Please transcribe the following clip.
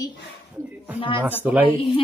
Unahan sa tulay.